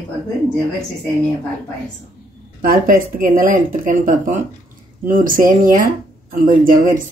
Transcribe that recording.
வந்து ஜவ்வரிசி சேமியா பால் பாயசம். பால் பாயசத்துக்கு என்னெல்லாம் எடுத்துருக்கேன்னு பார்ப்போம். 100 சேமியா, 50 ஜவ்வரிசி.